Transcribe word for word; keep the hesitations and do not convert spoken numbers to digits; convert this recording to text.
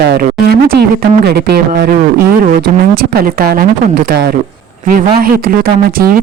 ప్రేమ జీవితం గడిపేవారు ఈ రోజు మంచి ఫలితాలను పొందుతారు. వివాహితులు తమ జీవిత.